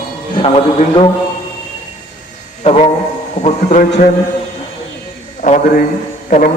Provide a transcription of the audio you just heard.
সাংবাদিকবৃন্দ এবং উপস্থিত রয়েছেন আমাদের এই।